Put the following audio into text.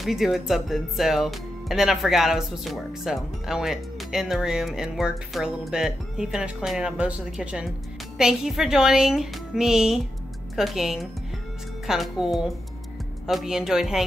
Be doing something. So, and then I forgot I was supposed to work. So I went in the room and worked for a little bit. He finished cleaning up most of the kitchen. Thank you for joining me cooking. It's kind of cool. Hope you enjoyed hanging.